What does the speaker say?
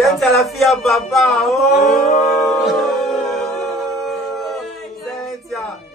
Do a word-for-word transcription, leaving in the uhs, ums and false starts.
Cynthia, la fille à papa. Oh. Cynthia.